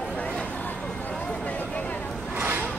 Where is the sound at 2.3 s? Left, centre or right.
Right.